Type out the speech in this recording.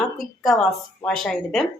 குயிக்காக வாஷ் ஆகிடுது.